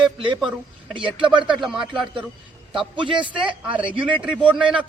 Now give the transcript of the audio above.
లేపరు. అంటే ఎట్లా పడితే అట్లా మాట్లాడతారు. తప్పు చేస్తే ఆ రెగ్యులేటరీ బోర్డునైనా.